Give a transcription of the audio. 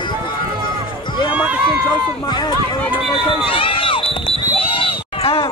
Yeah, I'm about to send Joseph my address, my location.